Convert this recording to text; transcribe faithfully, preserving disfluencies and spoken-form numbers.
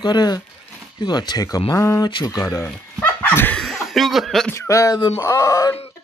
Gotta, you gotta take them out. You gotta, you gotta try them on.